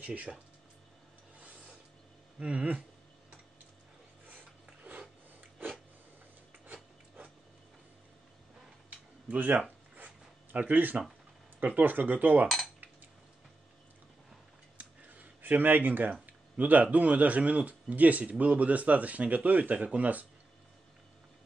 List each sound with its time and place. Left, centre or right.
0.0 s speech: right
2.3 s speech: right
4.3 s a sound: right
9.3 s speech: right
10.0 s zipper: right
11.6 s speech: right
14.8 s a sound: right
16.3 s speech: right